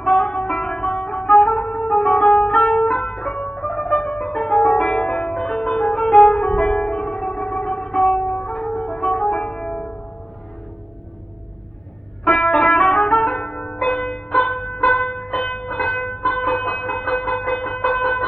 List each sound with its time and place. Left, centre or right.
0.0 s music: centre
7.3 s shofar: centre
7.7 s music: centre
12.3 s music: centre
15.7 s train: centre
16.8 s a sound: centre
17.4 s shofar: centre